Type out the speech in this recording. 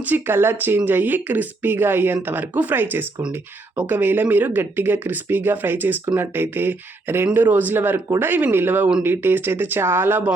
మంచి colour change అయ్యి క్రిస్పీగా అయ్యేంత వరకు ఫ్రై చేసుకోండి. ఒకవేళ మీరు గట్టిగా క్రిస్పీగా ఫ్రై చేసుకున్నట్టయితే 2 రోజుల వరకు కూడా ఇవి నిల్వ ఉండి టేస్ట్ అయితే చాలా.